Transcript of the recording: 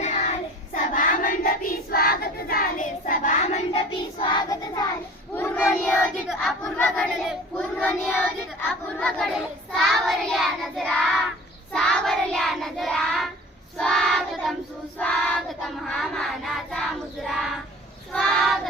आले. सभा मंडपी स्वागत झाले, सभा मंडपी स्वागत झाले. पूर्वनियोजित अपूर्व घडले, पूर्वनियोजित अपूर्व घडले. सावरल्या नजरा, सावरल्या नजरा, स्वागतम सुस्वागतम हा मानाचा मुजरा. स्वागत.